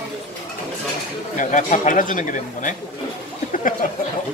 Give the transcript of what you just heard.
야, 내가 다 발라주는 게 되는 거네.